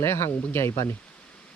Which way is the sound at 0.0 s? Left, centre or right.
Left.